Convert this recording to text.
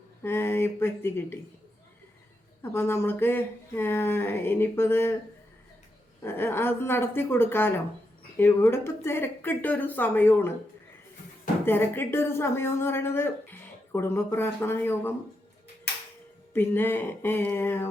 ഇപ്പം എത്തിക്കിട്ടി. അപ്പം നമ്മൾക്ക് ഇനിയിപ്പോൾ അത് നടത്തി കൊടുക്കാമല്ലോ. ഇവിടെ ഇപ്പം തിരക്കിട്ടൊരു സമയമാണ്. തിരക്കിട്ടൊരു സമയമെന്ന് പറയണത് കുടുംബ പ്രാർത്ഥനാ യോഗം, പിന്നെ.